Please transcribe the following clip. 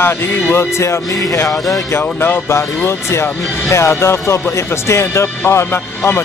Nobody will tell me how to go. Nobody will tell me how to flow. But if I stand up on my